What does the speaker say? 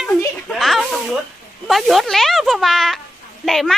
เอา บ่หยุดแล้ว เพราะว่าได้มา